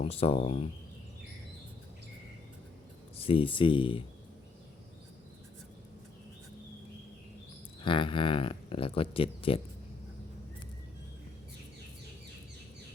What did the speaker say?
22 44 55 แล้วก็ 77